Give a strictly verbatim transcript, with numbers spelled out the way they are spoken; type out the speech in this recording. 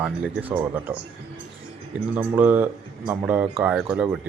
ചാനലിലേക്ക് സ്വാഗതം കേട്ടോ. ഇന്ന് നമ്മൾ നമ്മുടെ കായക്കൊല വെട്ടി.